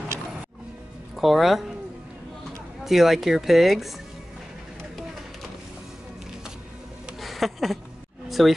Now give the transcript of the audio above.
Cora, do you like your pigs? So we